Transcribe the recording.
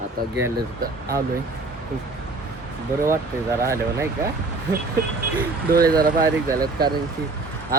आता गॅलरीत आलोय, खूप बरं वाटतंय जरा आल्यावर, नाही का? डोळे जरा बारीक झालेत कारण की.